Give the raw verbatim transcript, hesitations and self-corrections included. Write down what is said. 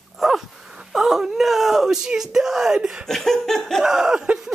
Oh, oh no, she's done. Oh.